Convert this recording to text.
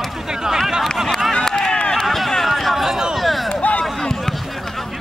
Tutaj, tutaj, brawo, brawo!